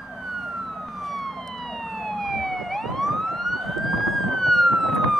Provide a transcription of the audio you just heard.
(no speech)